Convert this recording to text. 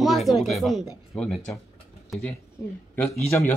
요거도 해봐. 됐었는데. 이건 몇 점? 이제? 응. 2점.